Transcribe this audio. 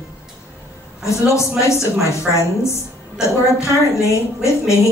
I've lost most of my friends that were apparently with me.